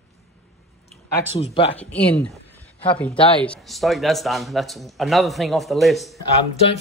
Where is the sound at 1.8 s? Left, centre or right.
Centre.